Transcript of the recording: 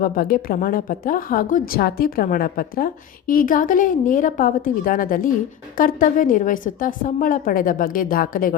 ಬಗ್ಗೆ ಪ್ರಮಾಣ ಪತ್ರ ಹಾಗೂ ಜಾತಿ ಪ್ರಮಾಣ ಪತ್ರ, ಈಗಾಗಲೇ ನೇರ ಪಾವತಿ ವಿಧಾನದಲ್ಲಿ ಕರ್ತವ್ಯ ನಿರ್ವಹಿಸುತ್ತಾ ಸಂಬಳ ಪಡೆದ ಬಗ್ಗೆ ದಾಖಲೆಗಳು.